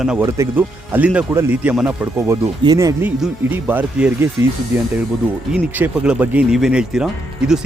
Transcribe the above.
ಹೊರತೆಗೆದು ಅಲ್ಲಿಂದ ಕೂಡ ಲಿಥಿಯಂ ಅನ್ನ ಪಡ್ಕೋಬಹುದು. ಏನೇ ಆಗಲಿ, ಇದು ಇಡೀ ಭಾರತೀಯರಿಗೆ ಸಿಹಿ ಸುದ್ದಿ ಅಂತ ಹೇಳ್ಬೋದು. ಈ ನಿಕ್ಷೇಪಗಳ ಬಗ್ಗೆ ನೀವೇನ್ ಹೇಳ್ತೀರಾ? ಇದು.